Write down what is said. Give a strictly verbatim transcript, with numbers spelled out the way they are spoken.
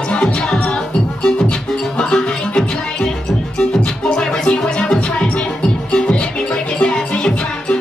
Love, but I ain't complaining. But where was you when it was raining? Let me break it down to you, fam.